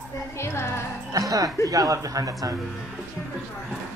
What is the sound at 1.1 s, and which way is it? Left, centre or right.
Speech, right.